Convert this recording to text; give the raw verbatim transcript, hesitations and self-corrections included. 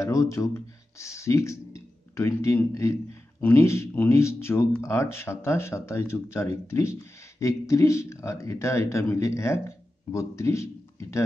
তেরো যোগ six twenty উনিশ, উনিশ যোগ আট সাতাশ, সাতাশ যোগ চার একত্রিশ, একত্রিশ আর এটা এটা মিলে এক বত্রিশ, এটা।